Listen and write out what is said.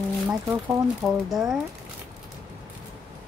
Microphone holder.